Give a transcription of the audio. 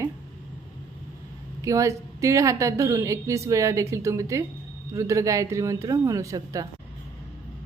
किंवा तीळ हातात धरून 21 वेळा देखील तुम्ही ते रुद्र गायत्री मंत्र म्हणू शकता.